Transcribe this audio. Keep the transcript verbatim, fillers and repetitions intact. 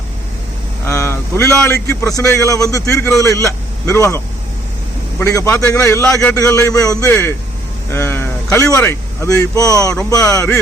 அஹ், தொழிலாளிக்கு பிரச்சனைகளை வந்து தீர்க்கிறதுல இல்லை நிர்வாகம். இப்போ நீங்க பார்த்தீங்கன்னா எல்லா கேட்டுகள்லையுமே வந்து அஹ், கழிவறை அது இப்போ ரொம்ப.